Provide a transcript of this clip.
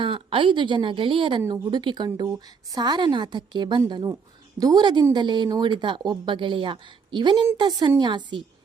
ಐದು ಜನ ಗೆಳೆಯರನ್ನು ಹುಡುಕಿಕೊಂಡು ಸಾರನಾಥಕ್ಕೆ ಬಂದನು. ದೂರದಿಂದಲೇ ನೋಡಿದ ಒಬ್ಬ ಗೆಳೆಯ, ಇವನೆಂಥ ಸನ್ಯಾಸಿ?